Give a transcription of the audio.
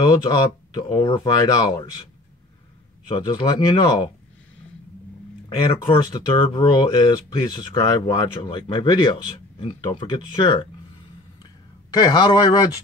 Builds up to over $5. So just letting you know. And of course, the third rule is please subscribe, watch, and like my videos. And don't forget to share. Okay, how do I